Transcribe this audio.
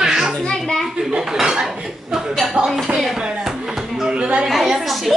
Snegle. Det der er.